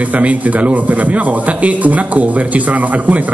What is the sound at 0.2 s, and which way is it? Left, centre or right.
A man's voice, right.